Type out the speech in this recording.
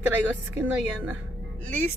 Traigo, así es que no, ya no. Listo.